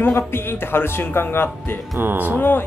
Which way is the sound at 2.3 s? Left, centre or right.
Left.